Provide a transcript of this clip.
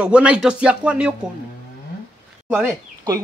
Ũguo na indo ciakwa nĩ ũkona. We.